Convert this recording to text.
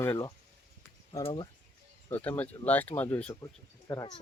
આવેલો, બરાબર. તો તમે લાસ્ટમાં જોઈ શકો છો.